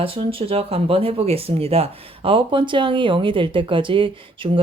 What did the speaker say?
순추적 한번 해보겠습니다. 아홉 번째 항이 0이 될 때까지 중간.